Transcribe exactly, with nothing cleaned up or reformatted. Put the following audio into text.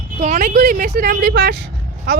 তো অনেকগুলি machine amplifier.